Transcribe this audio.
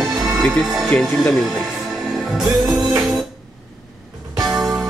It is changing the music.